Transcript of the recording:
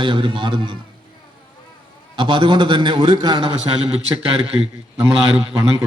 അവർ മാറുന്നത്. അപ്പൊ അതുകൊണ്ട് തന്നെ ഒരു കാരണവശാലും ഭിക്ഷക്കാർക്ക് നമ്മളാരും പണം